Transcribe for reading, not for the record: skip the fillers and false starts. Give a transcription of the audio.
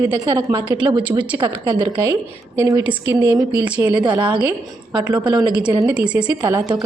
ఈ విధంగా నాకు మార్కెట్లో బుచ్చి బుచ్చి కాకరకాయలు దొరికాయి. నేను వీటి స్కిన్ ఏమీ పీల్ చేయలేదు. అలాగే వాటి లోపల ఉన్న గింజలన్నీ తీసేసి తలాతోక.